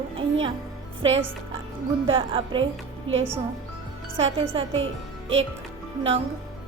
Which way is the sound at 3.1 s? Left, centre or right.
Right.